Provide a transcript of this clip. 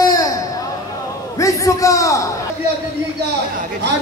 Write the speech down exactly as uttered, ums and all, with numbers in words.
विश्व का। दिल्ली का।